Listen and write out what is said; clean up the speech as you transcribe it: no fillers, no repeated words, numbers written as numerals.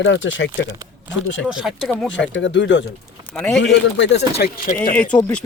এটা হচ্ছে 60 টাকা, শুধু 60 টাকা। 60 টাকা মোট। 60 টাকা দুই ডজন। মানে দুই ডজন পাইতেছে 60 টাকা। এই 24।